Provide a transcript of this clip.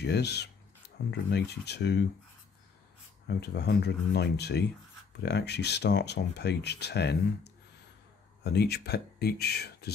182 out of 190, but it actually starts on page 10, and each